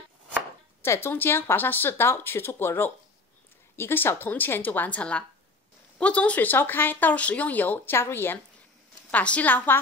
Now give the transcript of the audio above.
在中间划上4刀，取出果肉，一个小铜钱就完成了。锅中水烧开，倒入食用油，加入盐，把西兰花。